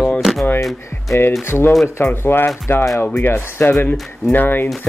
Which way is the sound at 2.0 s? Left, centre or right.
Left.